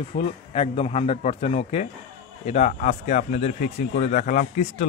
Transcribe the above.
ফুল একদম 100% ওকে। এটা আজকে আপনাদের ফিক্সিং করে দেখালাম ক্রিস্টাল।